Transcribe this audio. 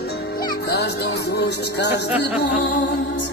Każdą złość, każdy błąd.